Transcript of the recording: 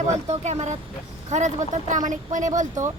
बोलतो कॅमेऱ्यात, खरंच बोलतो, प्रामाणिकपणे बोलतो.